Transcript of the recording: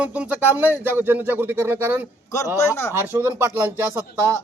तुमचं काम नाही जनजागृती करणं, कारण करतोय ना. हर्षवर्धन पाटलांच्या सत्ता.